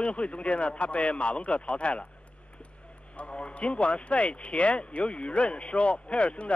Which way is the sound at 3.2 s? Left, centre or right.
Left.